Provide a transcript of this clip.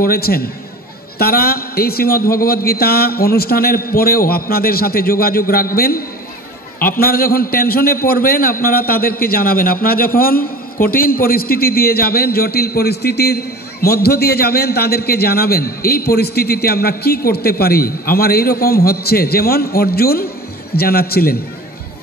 করেছেন, তারা এই শ্রীমদ্ ভগবদ্ গীতা অনুষ্ঠানের পরেও আপনাদের সাথে যোগাযোগ রাখবেন। আপনারা যখন টেনশনে পড়বেন আপনারা তাদেরকে জানাবেন, আপনারা যখন কঠিন পরিস্থিতি দিয়ে যাবেন, জটিল পরিস্থিতির মধ্য দিয়ে যাবেন, তাদেরকে জানাবেন এই পরিস্থিতিতে আমরা কি করতে পারি, আমার এইরকম হচ্ছে, যেমন অর্জুন জানাচ্ছিলেন।